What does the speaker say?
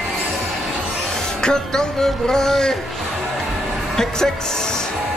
Kartoffelbrei! Hex, Hex!